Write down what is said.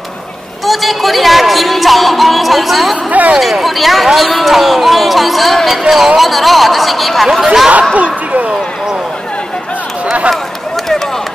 또지코리아 김정봉 선수, 또지코리아 김정봉 선수 매트 5번으로 와주시기 바랍니다. 자꾸 움직여.